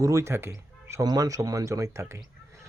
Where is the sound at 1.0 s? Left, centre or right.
Right.